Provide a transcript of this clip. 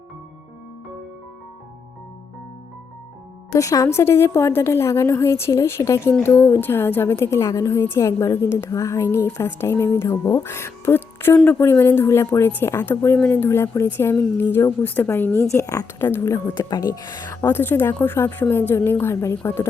তো সামসেটে যে পর্দাটা লাগানো হয়েছিল সেটা কিন্তু যবে থেকে লাগানো হয়েছে একবারও কিন্তু ধোয়া হয়নি। এই ফার্স্ট টাইম আমি ধোবো। প্রচণ্ড পরিমাণে ধুলা পড়েছে, এত পরিমাণে ধুলা পড়েছে আমি নিজেও বুঝতে পারিনি যে এতটা ধুলা হতে পারে। অথচ দেখো সব সময়ের জন্যই ঘর বাড়ি কতটা